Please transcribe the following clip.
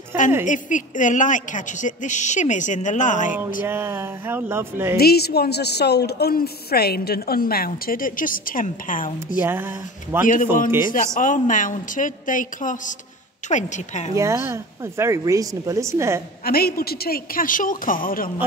And if the light catches it, this shimmies in the light. Oh, yeah, how lovely. These ones are sold unframed and unmounted at just £10. Yeah, wonderful The other ones gifts that are mounted, they cost £20. Yeah, well, very reasonable, isn't it? I'm able to take cash or card on my